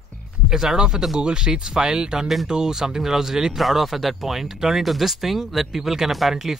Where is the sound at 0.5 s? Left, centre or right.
Centre.